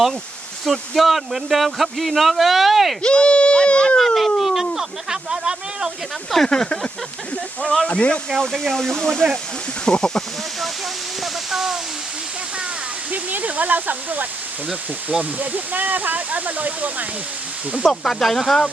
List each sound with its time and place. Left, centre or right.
0.6 s speech: centre
3.0 s sheep: left
3.9 s a sound: centre
6.3 s speech: centre
7.9 s speech: left
8.7 s speech: centre
9.8 s speech: left
11.2 s speech: centre
13.1 s speech: right
18.0 s speech: centre